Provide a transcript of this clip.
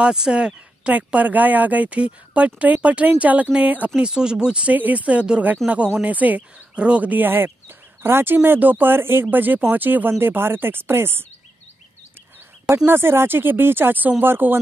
पास track पर गाय आ गई थी, पर ट्रेन चालक ने अपनी सूझबूझ से इस दुर्घटना को होने से रोक दिया है। रांची में दोपहर 1 बजे पहुंची वंदे भारत एक्सप्रेस। पटना से रांची के बीच आज सोमवार को।